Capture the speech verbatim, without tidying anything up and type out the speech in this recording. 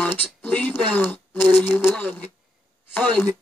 Leave now, where you belong. Fine.